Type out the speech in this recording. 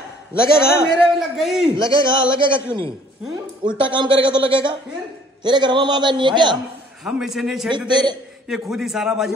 लगेगा। मेरे में लग गई। लगेगा, लगेगा क्यों नहीं? उल्टा काम करेगा तो लगेगा। फिर? तेरे घर में माँ बहन नहीं है क्या? हम इसे नहीं छेड़ते थे, ये खुद ही सारा बाजी।